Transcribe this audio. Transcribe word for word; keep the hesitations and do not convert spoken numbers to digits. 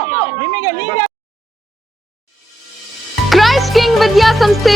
ನಿಮಗೆ ನೀವೇ. Christ king ವಿದ್ಯಾಸಂಸ್ಥೆ.